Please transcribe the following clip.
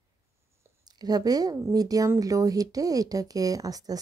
এভাবে মিডিয়াম লো হিটে এটাকে আস্তে আস্তে।